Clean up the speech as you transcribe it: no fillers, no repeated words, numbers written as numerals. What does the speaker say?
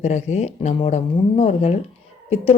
பிறகு நம்மோட முன்னோர்கள் பித்ரு.